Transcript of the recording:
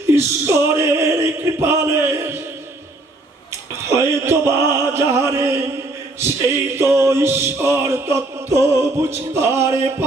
ঈশ্বরের কৃপালে হয়তো বা যাহারে সেই তো ঈশ্বর তত্ত্ব বুঝিবারে।